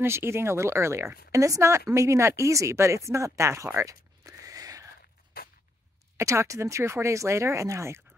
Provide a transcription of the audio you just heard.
Finish eating a little earlier. And it's not, maybe not easy, but it's not that hard. I talked to them 3 or 4 days later and they're like,